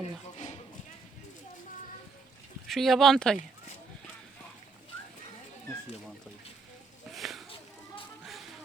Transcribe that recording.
Şu yaban tayı. Nasıl yaban tayı?